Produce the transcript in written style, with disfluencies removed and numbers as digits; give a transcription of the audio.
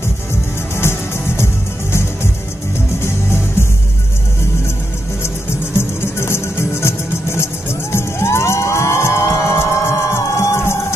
(no speech)